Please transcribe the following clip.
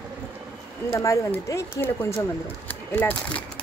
இந்த மாதிரி வந்துட்டு கீழே கொஞ்சம் வந்துடும் எல்லாத்துக்குமே.